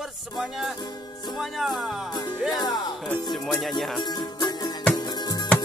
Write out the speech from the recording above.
Semuanya, semuanya. Ya. Semuanya.